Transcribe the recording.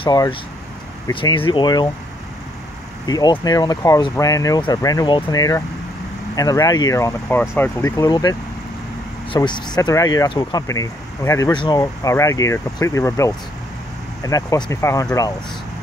Charged. We changed the oil. The alternator on the car was brand new. It's a brand new alternator. And the radiator on the car started to leak a little bit. So we sent the radiator out to a company, and we had the original radiator completely rebuilt. And that cost me $500.